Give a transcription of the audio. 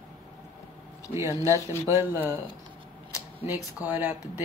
We are nothing but love. Next card out the deck.